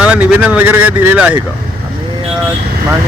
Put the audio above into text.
मला निवेदन वगैरे काय दिलेलं आहे का? आम्ही माननीय.